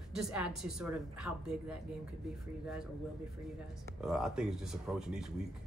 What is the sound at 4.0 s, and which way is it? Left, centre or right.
Speech, centre.